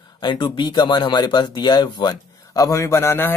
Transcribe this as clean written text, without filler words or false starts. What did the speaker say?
Into B का मान हमारे पास दिया है 1। अब हमें बनाना है।